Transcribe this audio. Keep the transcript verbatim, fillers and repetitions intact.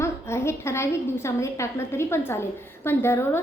मग हे ठराविक दिवसामध्ये टाकलं तरी पण चालेल, पण दररोज.